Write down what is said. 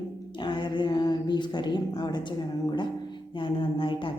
Beef കറിയും ആ ഉടച്ച കിഴങ്ങും കൂടെ ഞാൻ നന്നായിട്ട്.